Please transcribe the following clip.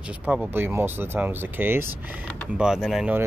Which is probably most of the times the case. But then I noticed